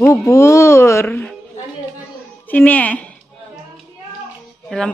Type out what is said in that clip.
Bubur. Sini. Dalam.